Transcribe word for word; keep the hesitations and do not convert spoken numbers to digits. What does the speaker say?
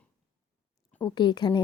ওকে এখানে।